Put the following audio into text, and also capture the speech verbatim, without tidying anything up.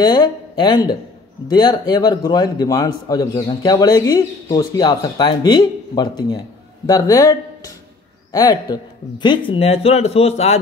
And their ever growing demands, और जब जनसंख्या बढ़ेगी तो उसकी आवश्यकताएं भी बढ़ती हैं। The rate at which natural resource are।